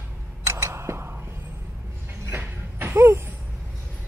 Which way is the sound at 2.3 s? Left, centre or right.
Right.